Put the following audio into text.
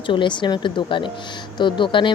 চলে এসেছিলাম একটু দোকানে। তো দোকানে।